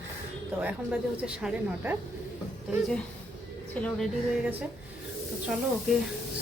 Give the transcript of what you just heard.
তো এখন বাজে হচ্ছে 9:30। তো এই যে ছেলেও রেডি হয়ে গেছে। তো চলো ওকে।